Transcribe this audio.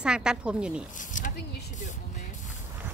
ช่างตัดผมอยู่นี่ I think you should do it, Mommy.